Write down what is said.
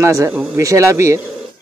विषैला भी है।